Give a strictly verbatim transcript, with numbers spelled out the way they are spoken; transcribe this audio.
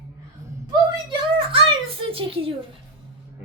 Bu videonun aynısını çekiyorum.